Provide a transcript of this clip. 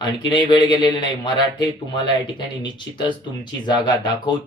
आणखीनही वेळ गेलेली नाही. मराठे तुम्हाला या ठिकाणी निश्चितच तुमची जागा दाखवतील.